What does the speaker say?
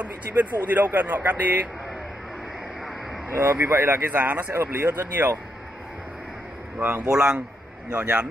Vị trí bên phụ thì đâu cần, họ cắt đi. Vì vậy là cái giá nó sẽ hợp lý hơn rất nhiều. Vâng, vô lăng nhỏ nhắn.